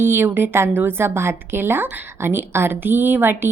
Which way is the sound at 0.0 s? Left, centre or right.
Right.